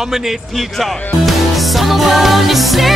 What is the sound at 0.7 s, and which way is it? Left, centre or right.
Music, centre.